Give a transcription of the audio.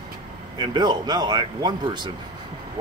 And Bill. No, one person.